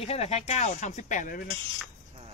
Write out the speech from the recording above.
แค่9ทำ18เลยเป็นนะ